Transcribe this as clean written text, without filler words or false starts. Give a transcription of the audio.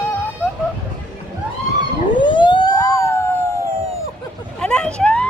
Ana siya!